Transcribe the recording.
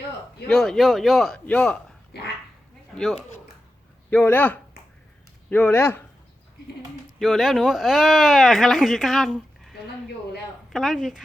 โยโยโยโย จ้ะ โย โยเร็ว โยเร็ว โยเร็วหนู เออกำลังสิคาน กำลังอยู่แล้ว กำลังสิ